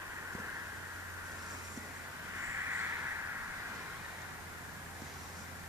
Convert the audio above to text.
(no speech)